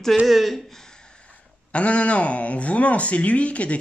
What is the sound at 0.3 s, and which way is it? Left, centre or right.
Speech, centre.